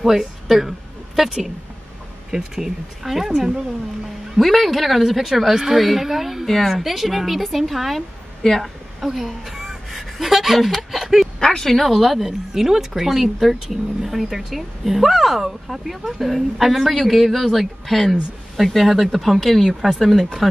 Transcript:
Wait, 15. 15. I don't remember when we met. We met in kindergarten. There's a picture of us three. Kindergarten? Yeah. Then shouldn't it be the same time? Yeah. Okay. Actually, no, 11. You know what's crazy? 2013 we met. 2013? Yeah. Wow! Happy 11. I remember you gave those like pens. Like they had like the pumpkin and you press them and they punch.